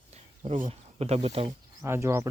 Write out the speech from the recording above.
બરાબર, બધા બતાવું. આ જો આપણે.